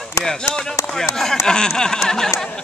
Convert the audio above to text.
Yes. No, no more. Yes.